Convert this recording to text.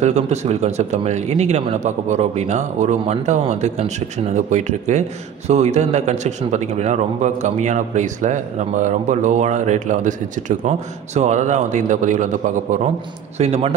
Welcome to civil concept Tamil. இன்றைக்கி நம்ம என்ன பார்க்க போகிறோம் அப்படின்னா, ஒரு மண்டபம் வந்து கன்ஸ்ட்ரக்ஷன் வந்து போயிட்டுருக்கு. ஸோ இதை இந்த கன்ஸ்ட்ரக்ஷன் பார்த்திங்க அப்படின்னா ரொம்ப கம்மியான ப்ரைஸில் நம்ம ரொம்ப லோவான ரேட்டில் வந்து செஞ்சிட்ருக்கோம். ஸோ அதை தான் வந்து இந்த பதிவில் வந்து பார்க்க போகிறோம். ஸோ இந்த மண்டபம்